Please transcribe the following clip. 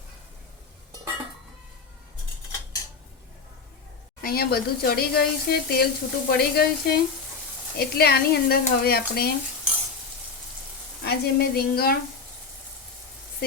અહીંયા બધું ચડી ગયું છે, તેલ છૂટું પડી ગયું છે, એટલે આની અંદર હવે આપણે આજે મેં રીંગણ.